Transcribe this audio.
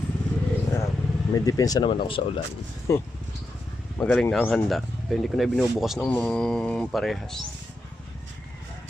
May depensa naman ako sa ulan. Magaling na ang handa. Pero hindi ko na binubukas ng parehas.